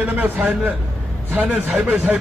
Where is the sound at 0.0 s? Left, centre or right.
Right.